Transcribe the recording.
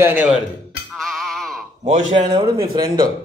అనేవాడిది. మోషే అనేవాడు మీ ఫ్రెండ్.